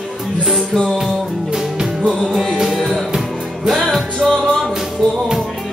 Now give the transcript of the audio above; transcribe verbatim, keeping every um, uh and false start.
Is gone, oh yeah. When trouble.